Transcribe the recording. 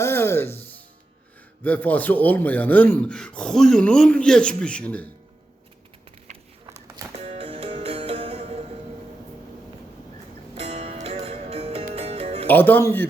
Vefası olmayanın huyunun geçmişini. Adam gibi.